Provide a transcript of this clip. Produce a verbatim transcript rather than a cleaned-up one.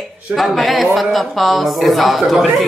Vabbè, magari è fatto apposta. Esatto, perché.